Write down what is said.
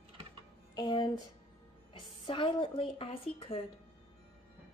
And as silently as he could,